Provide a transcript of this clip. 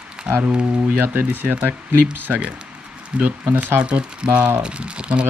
আৰু ইয়াতে দিছে এটা ক্লিপ চাগে, য'ত মানে চাৰ্টত বা আপোনালোকে।